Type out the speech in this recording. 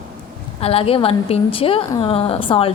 అలాగే 1 pinch salt.